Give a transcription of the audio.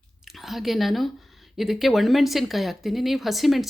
ಹಾಗೆ ನಾನು ಇದಕ್ಕೆ ಒಣಮೆಣ್ಸಿನ್ಕಾಯಿ ಹಾಕ್ತೀನಿ. ನೀವು ಹಸಿಮೆಣ್ಸಿನ್ಕಾಯಿ.